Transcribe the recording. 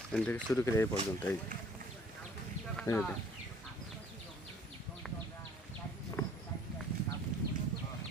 এখান থেকে শুরু করে এই পর্যন্ত, এই।